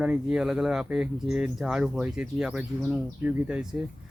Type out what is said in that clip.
જે અલગ અલગ આપણે જે ઝાડ હોય છે, જે આપણા જીવનમાં ઉપયોગી થાય છે.